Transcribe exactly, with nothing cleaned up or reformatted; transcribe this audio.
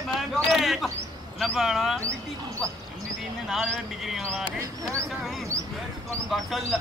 என்னப்பா வேணும்? ரெண்டு டீ கொடுப்பா. ரெண்டு டீன்னு நாலு பேர் நிக்கிறீங்களா? பேச்சுக்கு ஒன்றும் கஷ்டம் இல்லை.